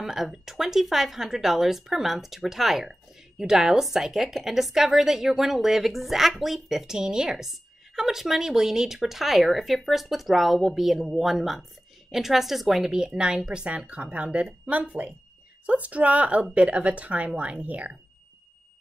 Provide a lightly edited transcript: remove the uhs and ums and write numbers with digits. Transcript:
Of $2,500 per month to retire. You dial a psychic and discover that you're going to live exactly 15 years. How much money will you need to retire if your first withdrawal will be in 1 month? Interest is going to be 9% compounded monthly. So let's draw a bit of a timeline here.